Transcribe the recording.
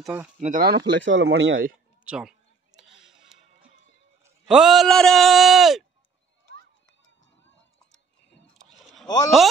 नहीं चला ना फ्लेक्स वाला बढ़िया है। चल होला रे।